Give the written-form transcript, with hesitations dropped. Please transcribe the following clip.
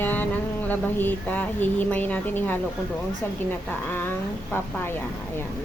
Ayan ang labahita. Hihimay natin, ihalo ko doon sa ginataang papaya. Ayan.